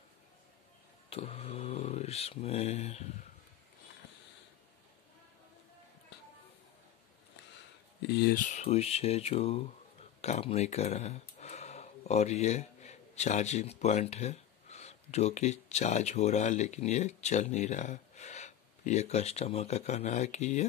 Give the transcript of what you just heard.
तो इसमें ये स्विच है जो काम नहीं कर रहा है और ये चार्जिंग पॉइंट है जो कि चार्ज हो रहा है लेकिन ये चल नहीं रहा है। ये कस्टमर का कहना है कि ये।